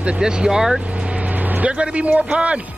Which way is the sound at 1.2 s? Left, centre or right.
Right.